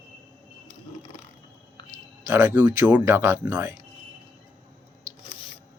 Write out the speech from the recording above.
তারা কেউ চোর ডাকাত নয়।